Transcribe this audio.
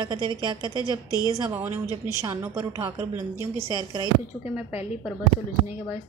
करते हुए क्या कहते हैं, जब तेज़ हवाओं ने मुझे अपनी शानों पर उठाकर बुलंदियों की सैर कराई, तो चूँकि मैं पहली पर्वत से उलझने के बाद।